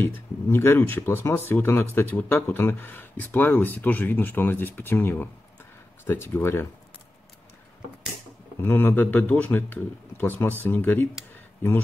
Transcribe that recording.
Не горючая пластмасса. И вот она, кстати, вот так вот она исплавилась, и тоже видно, что она здесь потемнела, кстати говоря. Но надо отдать должное, пластмасса не горит. И можно